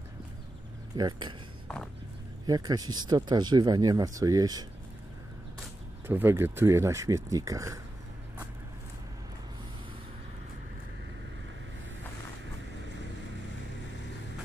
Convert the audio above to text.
Jak jakaś istota żywa nie ma co jeść, to wegetuje na śmietnikach.